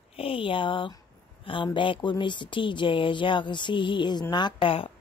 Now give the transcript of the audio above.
Hey y'all, I'm back with Mr. TJ. As y'all can see, he is knocked out.